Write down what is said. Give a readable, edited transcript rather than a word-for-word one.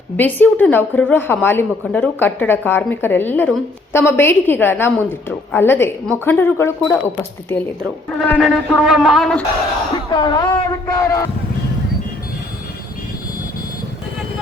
ಬಿಸಿಯೂಟ ನೌಕರರು, ಹಮಾಲಿ ಮುಖಂಡರು, ಕಟ್ಟಡ ಕಾರ್ಮಿಕರೆಲ್ಲರೂ ತಮ್ಮ ಬೇಡಿಕೆಗಳನ್ನು ಮುಂದಿಟ್ಟರು. ಅಲ್ಲದೆ ಮುಖಂಡರುಗಳು ಕೂಡ ಉಪಸ್ಥಿತಿಯಲ್ಲಿದ್ದರು. ನಡೆಯುತ್ತಿರುವ ಮಹಾಮುಷ್ಕರ ಧಿಕ್ಕಾರ.